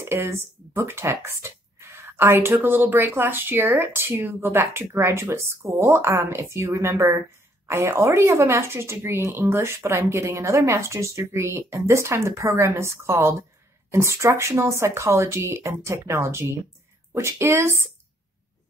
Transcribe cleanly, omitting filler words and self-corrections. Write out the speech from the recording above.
Is book text. I took a little break last year to go back to graduate school. If you remember, I already have a master's degree in English, but I'm getting another master's degree, and this time the program is called Instructional Psychology and Technology, which is